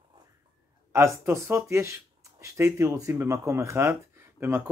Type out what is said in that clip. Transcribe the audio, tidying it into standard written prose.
אז תוספות יש שתי תירוצים במקום אחד, במקום.